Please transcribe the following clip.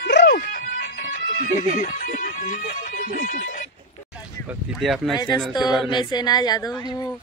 और दीदी अपना चैनल के बारे में। मैं सेना यादव हूँ।